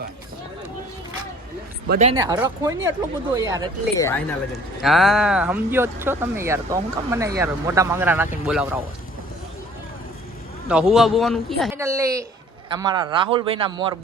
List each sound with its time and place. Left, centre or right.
1.9 s speech: centre
3.9 s speech: centre
10.7 s speech: centre